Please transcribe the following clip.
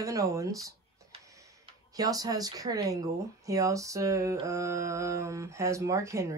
Owens. He also has Kurt Angle. He also has Mark Henry.